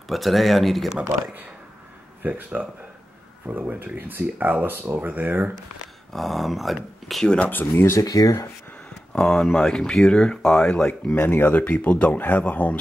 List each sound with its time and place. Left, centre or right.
0.1 s speech: centre
2.2 s speech: right
6.1 s speech: centre
7.3 s speech: left
7.7 s speech: left
9.1 s speech: centre
11.1 s speech: left
11.4 s speech: left